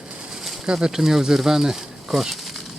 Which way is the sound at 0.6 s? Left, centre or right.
Centre.